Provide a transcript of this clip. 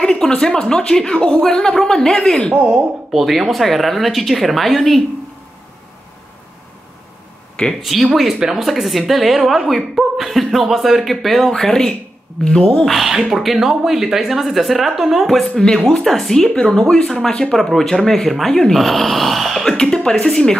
Hagrid cuando sea más noche o jugarle una broma a Neville. O podríamos agarrarle una chicha a Hermione. ¿Qué? Sí, güey, esperamos a que se siente a leer o algo y ¡pum! No vas a ver qué pedo. Harry, no. Ay, ¿por qué no, güey? Le traes ganas desde hace rato, ¿no? Pues me gusta, sí, pero no voy a usar magia para aprovecharme de Hermione. ¿Qué te parece si mejor